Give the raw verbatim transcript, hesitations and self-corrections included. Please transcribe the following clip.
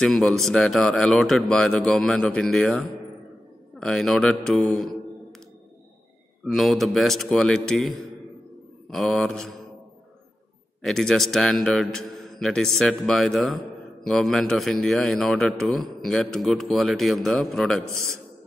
Symbols that are allotted by the Government of India uh, in order to know the best quality, or it is a standard that is set by the Government of India in order to get good quality of the products.